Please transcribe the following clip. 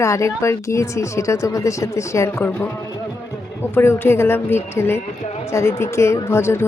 আরেকবার গিয়েছি, সেটাও তোমাদের সাথে শেয়ার করব। উপরে উঠে গেলাম ভিড় ঠেলে, চারিদিকে ভজন।